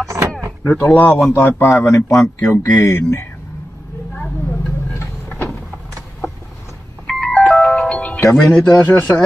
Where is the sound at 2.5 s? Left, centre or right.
Left.